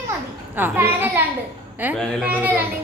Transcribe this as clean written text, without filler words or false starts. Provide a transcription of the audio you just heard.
മതി. ആ. ഫാനല്ലാണ്ട്. ഏ? ഫാനല്ലാണ്ട്.